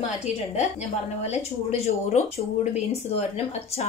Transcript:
മാറ്റിയിട്ടുണ്ട്. ഞാൻ പറഞ്ഞ പോലെ ചൂട് ചോറും ചൂട് ബീൻസ് തോരനും അച്ചാറും.